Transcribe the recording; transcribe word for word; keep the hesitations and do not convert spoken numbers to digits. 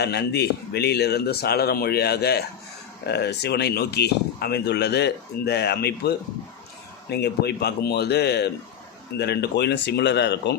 நந்தி வெளியிலிருந்து சாளர மொழியாக சிவனை நோக்கி அமைந்துள்ளது. இந்த அமைப்பு நீங்கள் போய் பார்க்கும்போது இந்த ரெண்டு கோயிலும் சிமிலராக இருக்கும்.